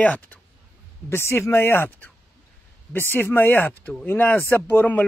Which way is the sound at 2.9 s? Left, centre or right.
Left.